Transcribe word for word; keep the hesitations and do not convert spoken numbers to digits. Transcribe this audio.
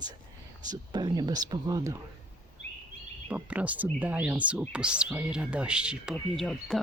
Zupełnie bez powodu. Po prostu dając upust swojej radości, powiedział: to.